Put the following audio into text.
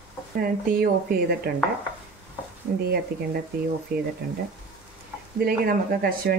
തീ ഓഫ് ചെയ്തിട്ടുണ്ട്. തീ കത്തിക്കേണ്ട, തീ ഓഫ് ചെയ്തിട്ടുണ്ട്. ഇതിലേക്ക് നമുക്ക് കശുവണ്ടി.